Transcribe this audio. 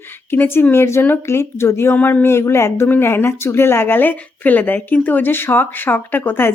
কিনেছি মেয়ের জন্য ক্লিপ, যদিও আমার মেয়ে এগুলো একদমই নেয় না, চুলে লাগালে ফেলে দেয়, কিন্তু ওই যে শখটা কোথায়।